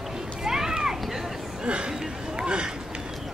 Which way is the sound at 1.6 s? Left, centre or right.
Right.